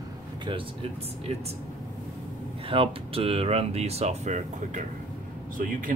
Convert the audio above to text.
Because it's helped to run the software quicker. So you can